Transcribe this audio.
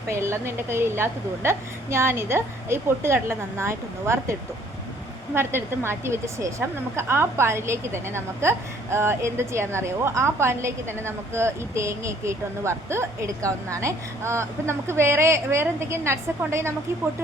അപ്പോൾ എള്ളൊന്നും എന്റെ കയ്യിൽ ഇല്ലാത്തതുകൊണ്ട് ഞാനിത് ഈ പൊട്ടുകടല നന്നായിട്ടൊന്ന് വറുത്തെടുത്തു. വറുത്തെടുത്ത് മാറ്റി വെച്ച ശേഷം നമുക്ക് ആ പാനിലേക്ക് തന്നെ നമുക്ക് എന്ത് ചെയ്യാമെന്നറിയാമോ? ആ പാനിലേക്ക് തന്നെ നമുക്ക് ഈ തേങ്ങയൊക്കെ ഇട്ടൊന്ന് വറുത്ത് എടുക്കാവുന്നതാണ്. ഇപ്പം നമുക്ക് വേറെ വേറെ എന്തെങ്കിലും നട്ട്സൊക്കെ ഉണ്ടെങ്കിൽ നമുക്ക് ഈ പൊട്ട്